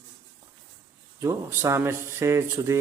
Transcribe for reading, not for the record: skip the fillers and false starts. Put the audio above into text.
જો સામે સેજ સુધી.